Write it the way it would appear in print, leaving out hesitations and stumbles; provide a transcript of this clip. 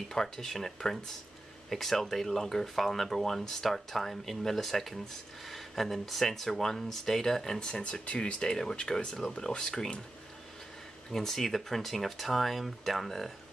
Partition it prints, Excel Datalogger, file number 1, start time in milliseconds, and then sensor 1's data and sensor 2's data, which goes a little bit off screen. You can see the printing of time down the